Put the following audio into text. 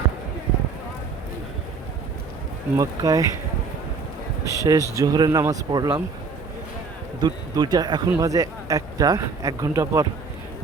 মক্কায় শেষ জোহরের নামাজ পড়লাম। দুইটা, এখন বাজে 1টা, 1 ঘন্টা পর।